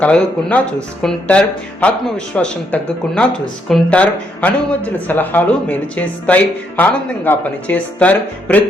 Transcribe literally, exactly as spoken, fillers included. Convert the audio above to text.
కలగకుండా చూసుకుంటారు. ఆత్మవిశ్వాసం తగ్గకుండా చూసుకుంటారు. అనుమతుల సలహాలు మేలు చేస్తాయి. ఆనందంగా పనిచేస్తారు.